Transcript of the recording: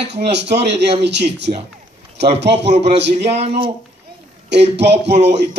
Anche una storia di amicizia tra il popolo brasiliano e il popolo italiano.